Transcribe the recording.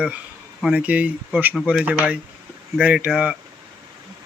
অনেকেই প্রশ্ন করে যে ভাই, গাড়িটা।